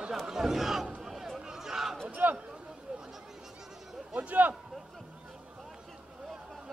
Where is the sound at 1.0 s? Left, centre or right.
Centre.